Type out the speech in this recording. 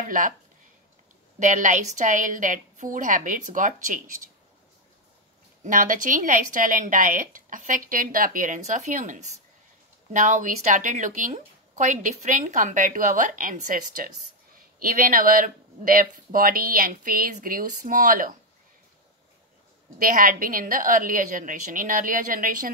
Developed, their lifestyle, their food habits got changed. Now the changed lifestyle and diet affected the appearance of humans. Now we started looking quite different compared to our ancestors. Even their body and face grew smaller. They had been in the earlier generation. In earlier generation,